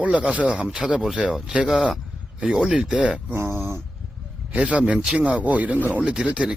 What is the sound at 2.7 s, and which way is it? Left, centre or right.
Speech, right.